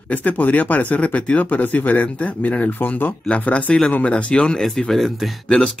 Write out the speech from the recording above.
Este podría parecer repetido, pero es diferente. Miren el fondo, la frase y la numeración es diferente. De los